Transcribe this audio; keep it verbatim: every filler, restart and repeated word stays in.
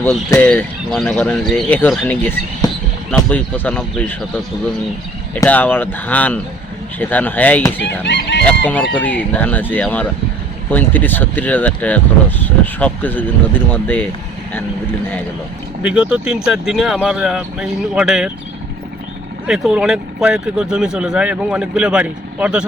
বলতে মনে করেন যে একর খানিক গেছি, নব্বই পঁচানব্বই শতক জমি। এটা আবার ধান, সে ধান হয়ে গেছে, ধান এক কোমর করে ধান আছে। আমার পঁয়ত্রিশ ছত্রিশ হাজার টাকা খরচ, সব কিছু নদীর মধ্যে এখন বিলীন হয়ে গেল। বিগত তিন চার দিনে আমার এই ওয়ার্ডের একর অনেক কয়েক একর জমি চলে যায় এবং অনেকগুলো বাড়ি অর্ধ।